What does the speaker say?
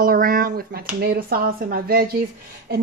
All around with my tomato sauce and my veggies. And